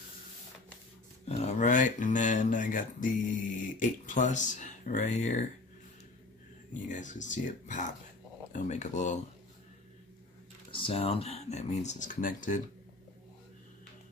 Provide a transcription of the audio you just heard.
Alright, and then I got the 8 Plus right here. You guys can see it pop. It'll make a little sound. That means it's connected.